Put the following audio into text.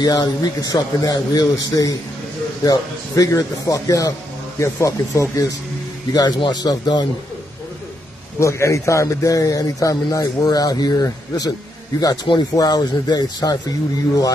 Reality, reconstructing that real estate. You know, figure it the fuck out. Get fucking focused. You guys want stuff done. Look, any time of day, any time of night, we're out here. Listen, you got 24 hours in a day. It's time for you to utilize.